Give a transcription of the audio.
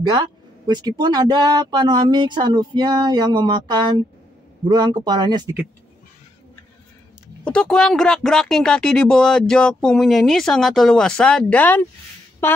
Meskipun ada panoramic sunroofnya yang memakan ruang kepalanya sedikit. Untuk ruang gerak-gerakin kaki di bawah jok punggungnya ini sangat leluasa dan